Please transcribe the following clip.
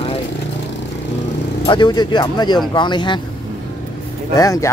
Đó chú ẩm nó vô một con đi ha. Để ăn chảo.